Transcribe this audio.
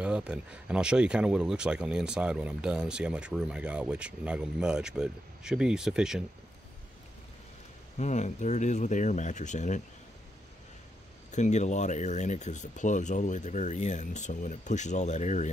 Up and I'll show you kind of what it looks like on the inside when I'm done, see how much room I got, which not gonna be much, but should be sufficient. All right, there it is with the air mattress in it. Couldn't get a lot of air in it because the plug's all the way at the very end, so when it pushes all that air